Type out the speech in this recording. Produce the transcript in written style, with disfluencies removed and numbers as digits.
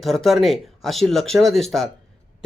थरथरणे अशी लक्षणं दिसतात.